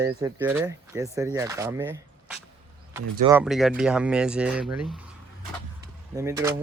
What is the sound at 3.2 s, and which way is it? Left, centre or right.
Speech, centre.